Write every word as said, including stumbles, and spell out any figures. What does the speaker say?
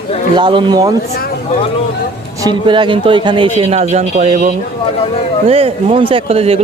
লালন মঞ্চ। শিল্পীরা কিন্তু এখানে এসে নাচ গান করে এবং মানে মঞ্চে এক কথায় যেগুলো।